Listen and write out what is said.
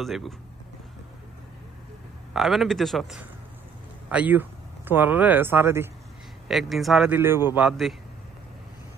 যাইবো। আইবা না বিদেশত? আইয়ো, তোঁয়ারারে ছাড়ি দি। একদিন ছাড়ি দিলে অইবো, বাদ দি।